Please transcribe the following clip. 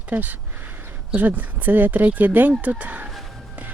Теж вже це я третій день тут.